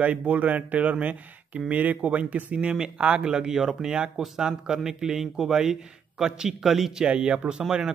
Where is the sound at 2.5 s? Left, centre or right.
Right.